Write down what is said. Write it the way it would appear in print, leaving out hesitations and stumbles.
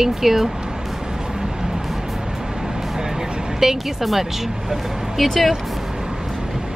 Thank you. Thank you so much. You too.